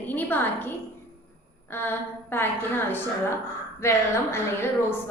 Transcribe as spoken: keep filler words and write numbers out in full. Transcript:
ഇനി ബാക്കി പാക്കിന് ആവശ്യമുള്ള വെള്ളം അല്ലെങ്കിൽ റോസ്.